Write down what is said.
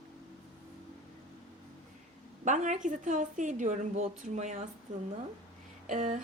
Ben herkese tavsiye ediyorum bu oturma yastığını.